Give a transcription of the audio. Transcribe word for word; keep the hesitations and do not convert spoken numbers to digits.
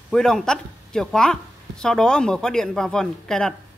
Vui lòng tắt chìa khóa, sau đó mở khóa điện vào phần cài đặt.